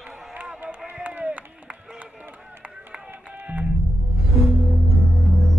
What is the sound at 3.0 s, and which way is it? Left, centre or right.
Music, right.